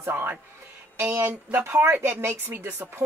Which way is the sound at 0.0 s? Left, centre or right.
Right.